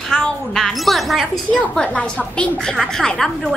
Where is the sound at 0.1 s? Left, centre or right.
Centre.